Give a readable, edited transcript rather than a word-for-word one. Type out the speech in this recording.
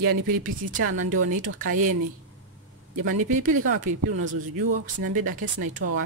Yani pilipili kichana ndio inaitwa cayenne. Jamani, ni pilipili kama pilipili unazozijua, usiniambie dakesi naitoa wapi.